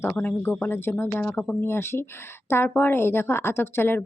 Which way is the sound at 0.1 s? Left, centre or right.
Left.